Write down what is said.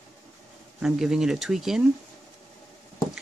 I'm giving it a tweak in.